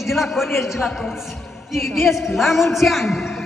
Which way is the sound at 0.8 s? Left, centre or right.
Centre.